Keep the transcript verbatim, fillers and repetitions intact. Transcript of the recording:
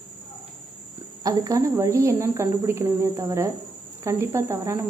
அதுக்கான வழி என்னன்னு கண்டுபிடிக்கணுமே தவிர கண்டிப்பாக தவறான.